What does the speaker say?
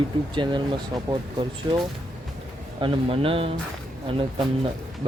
YouTube ચેનલમાં support કરશો અને મને અને તમને.